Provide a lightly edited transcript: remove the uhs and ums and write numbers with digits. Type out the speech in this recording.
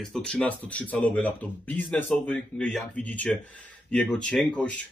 Jest to 13,3-calowy laptop biznesowy. Jak widzicie, jego cienkość.